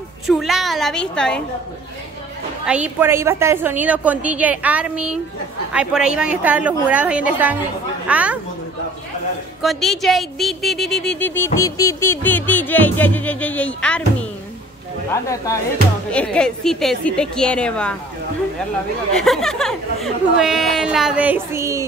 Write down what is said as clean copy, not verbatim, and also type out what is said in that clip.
Chulada la vista, ¿eh? Ahí por ahí va a estar el sonido con DJ Army. Ahí por ahí van a estar los jurados, ahí donde están. ¿Ah? Con DJ D D D D D D D D D D D DJ J J J J Army. Es que si te quiere, va. Buena, Daisy.